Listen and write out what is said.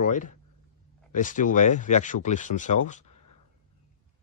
They're still there, the actual glyphs themselves.